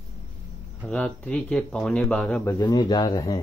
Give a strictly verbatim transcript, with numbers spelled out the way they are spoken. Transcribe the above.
रात्रि के पौने बारह बजने जा रहे हैं।